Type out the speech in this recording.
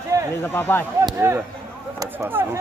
Beleza, papai? Beleza. Satisfação.